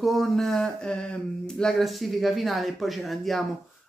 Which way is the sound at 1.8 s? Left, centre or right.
Centre.